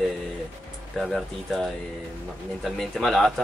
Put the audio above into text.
pervertita e mentalmente malata.